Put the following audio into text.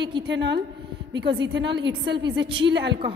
Ethanol because ethanol itself is a chill alcohol.